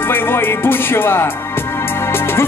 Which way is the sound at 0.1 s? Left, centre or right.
Left.